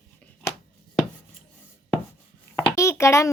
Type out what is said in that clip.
ఇక్కడ.